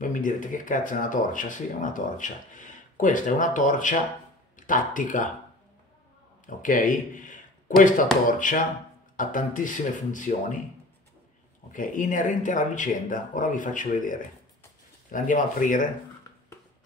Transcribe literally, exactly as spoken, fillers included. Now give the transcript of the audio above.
Voi mi direte: che cazzo è una torcia? Sì, è una torcia. Questa è una torcia tattica, ok? Questa torcia ha tantissime funzioni, ok? Inerenti alla vicenda. Ora vi faccio vedere. La andiamo a aprire.